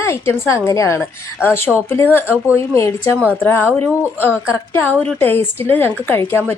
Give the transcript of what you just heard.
Items അങ്ങനെയാണ്. ഷോപ്പിൽ പോയി മേടിച്ചാൽ മാത്രമേ ആ ഒരു കറക്റ്റ് ആ ഒരു ടേസ്റ്റിൽ ഞങ്ങൾക്ക് കഴിക്കാൻ പറ്റൂ.